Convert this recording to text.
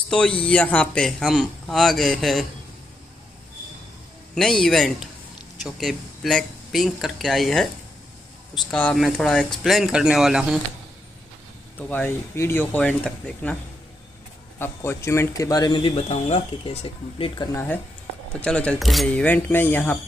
तो यहाँ पे हम आ गए हैं नई इवेंट जो कि ब्लैक पिंक करके आई है, उसका मैं थोड़ा एक्सप्लेन करने वाला हूँ। तो भाई वीडियो को एंड तक देखना, आपको अचीवमेंट के बारे में भी बताऊंगा कि कैसे कंप्लीट करना है। तो चलो चलते हैं इवेंट में। यहाँ।